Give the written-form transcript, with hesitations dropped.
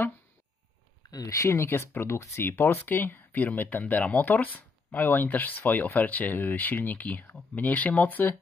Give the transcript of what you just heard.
Silnik jest produkcji polskiej, firmy Tendera Motors. Mają oni też w swojej ofercie silniki mniejszej mocy.